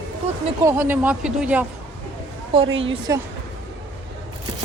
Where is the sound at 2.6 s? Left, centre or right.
Right.